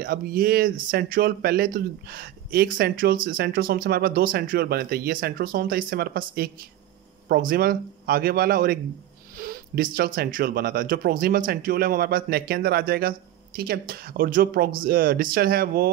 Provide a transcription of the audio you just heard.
अब ये सेंट्रियोल पहले तो एक सेंट्रोसोम से हमारे पास दो सेंट्रियोल बने थे। ये सेंट्रोसोम था, इससे हमारे पास एक प्रॉक्सिमल आगे वाला और एक डिस्टल सेंट्रियोल बना था। जो प्रॉक्सिमल सेंट्रियोल है वो हमारे पास नेक के अंदर आ जाएगा, ठीक है, और जो डिस्टल है वो